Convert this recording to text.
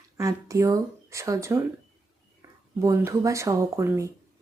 আত্মীয় স্বজন, বন্ধু বা সহকর্মী।